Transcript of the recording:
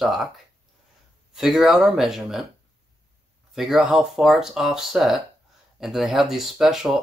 Stock, figure out our measurement, figure out how far it's offset, and then they have these special